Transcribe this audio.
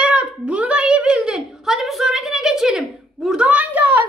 Berat, bunu da iyi bildin. Hadi bir sonrakine geçelim. Burada hangi harf?